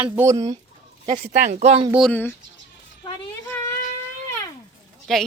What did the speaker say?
านบุญจักสิตั้งกองบุญ สวัสดีค่ะ จะ